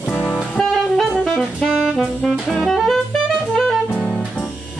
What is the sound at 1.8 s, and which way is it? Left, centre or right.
Saxophone, centre.